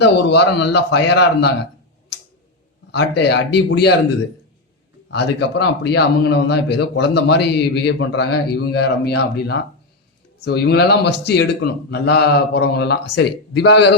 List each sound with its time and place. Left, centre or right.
0.0 s a man's voice: left
2.9 s a man's voice: left
5.1 s a man's voice: left